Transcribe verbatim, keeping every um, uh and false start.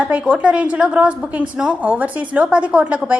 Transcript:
నలభై కోట్ల రేంజ్ లో గ్రాస్ బుకింగ్స్ ను, ఓవర్సీస్ లో పది కోట్లకు పైగా.